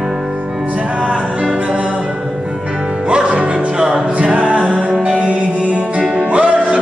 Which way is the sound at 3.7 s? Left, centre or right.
Centre.